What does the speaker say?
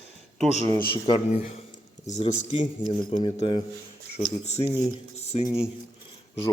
Тоже шикарні зразки. Я не пам'ятаю, що тут синій, синій.